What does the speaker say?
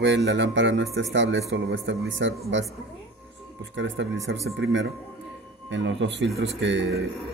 Ven, la lámpara no está estable, esto lo va a estabilizar, va a buscar estabilizarse primero en los dos filtros que